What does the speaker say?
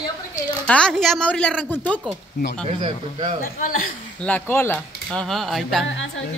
Ah, sí, a Mauri le arrancó un tuco. No, yo no. La cola. La cola. Ajá, ahí está.